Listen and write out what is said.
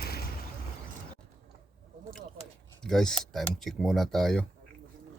Guys, time check muna tayo.